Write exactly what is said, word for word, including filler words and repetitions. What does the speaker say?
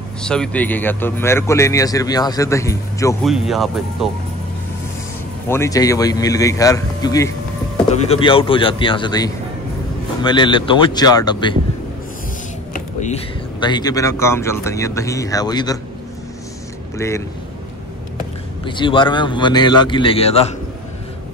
सभी तरीके का। तो मेरे को लेनी है सिर्फ यहाँ से दही, जो हुई यहाँ पे तो होनी चाहिए भाई, मिल गई खैर, क्योंकि कभी कभी आउट हो जाती है यहाँ से दही। तो मैं ले लेता हूँ चार डब्बे भाई, दही के बिना काम चलता नहीं है। दही है वही इधर प्लेन। पिछली बार मैं वनीला की ले गया था।